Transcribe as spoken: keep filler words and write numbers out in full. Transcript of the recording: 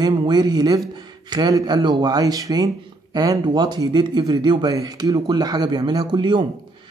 Him where he lived، خالد قال له هو عايش فين، and what he did every day، وبقى يحكي له كل حاجة بيعملها كل يوم.